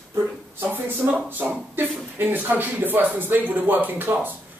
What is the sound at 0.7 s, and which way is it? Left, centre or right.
Speech, right.